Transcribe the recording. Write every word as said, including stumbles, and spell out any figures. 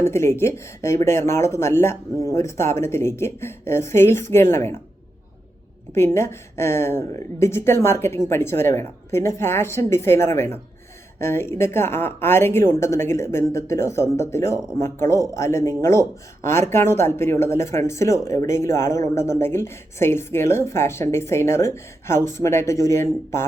സ്ഥാപനത്തിലേക്ക്, ഇവിടെ എറണാകുളത്ത് നല്ല ഉം, ഒരു സ്ഥാപനത്തിലേക്ക് സെയിൽസ് ഗേളിനെ വേണം. പിന്നെ ഡിജിറ്റൽ മാർക്കറ്റിംഗ് പഠിച്ചവരെ വേണം. പിന്നെ ഫാഷൻ ഡിസൈനറെ വേണം. ഏഹ് ഇതൊക്കെ ആ- ആരെങ്കിലും ഉണ്ടെന്നുണ്ടെങ്കിൽ, ബന്ധത്തിലോ സ്വന്തത്തിലോ മക്കളോ അല്ല നിങ്ങളോ ആർക്കാണോ താല്പര്യമുള്ളത്, അല്ല ഫ്രണ്ട്സിലോ എവിടെയെങ്കിലും ആളുകളുണ്ടെന്നുണ്ടെങ്കിൽ, sales girl, fashion designer, house മെയ്ഡായിട്ട് ജോലി ചെയ്യാൻ.